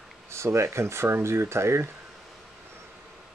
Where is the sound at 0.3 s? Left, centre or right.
Right.